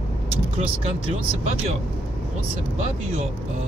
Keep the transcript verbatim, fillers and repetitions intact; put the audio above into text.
Cross country, on se bavio, on se bavio.